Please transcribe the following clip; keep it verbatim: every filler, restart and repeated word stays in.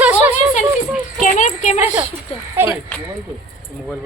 Camera camera. Mobile.